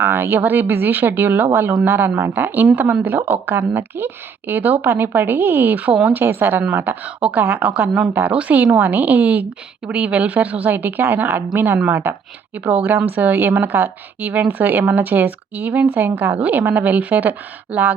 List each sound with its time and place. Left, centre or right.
0.0 s a woman's voice: right
3.2 s speech: right
3.8 s a woman's voice: right